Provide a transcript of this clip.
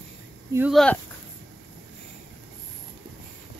You look.